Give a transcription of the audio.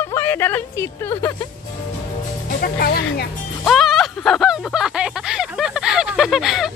Buaya dalam situ. Bukan pawangnya. Oh, pawang buaya.